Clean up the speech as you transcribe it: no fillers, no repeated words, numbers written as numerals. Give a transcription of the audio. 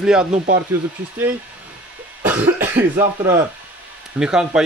Одну партию запчастей. И завтра Михан поедет.